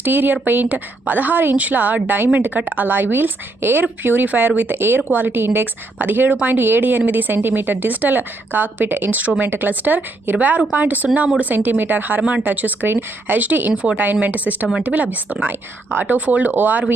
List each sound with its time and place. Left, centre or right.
0.0 s a woman's voice: right